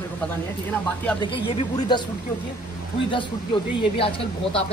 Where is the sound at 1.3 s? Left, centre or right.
Centre.